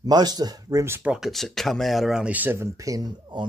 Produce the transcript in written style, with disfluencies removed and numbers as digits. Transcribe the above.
Most of the rim sprockets that come out are only 7 pin on